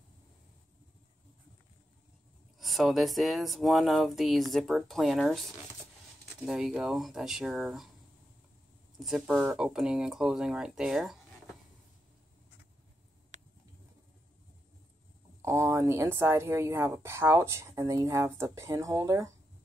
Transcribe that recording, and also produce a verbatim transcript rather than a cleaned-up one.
So this is one of the zippered planners. There you go. That's your zipper opening and closing right there. On the inside here, you have a pouch, and then you have the pen holder.